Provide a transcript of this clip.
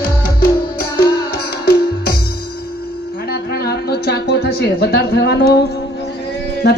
3.5 હાથનો ચાકો થશે, વધારે થવાનો.